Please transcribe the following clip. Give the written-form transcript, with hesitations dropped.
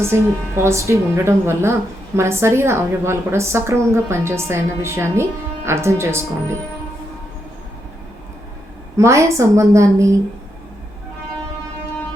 Positive ఉండడం వల్ల మన శరీర అవయవాలు కూడా సక్రమంగా పనిచేస్తాయన్న విషయాన్ని అర్థం చేసుకోండి. మాయ సంబంధాన్ని.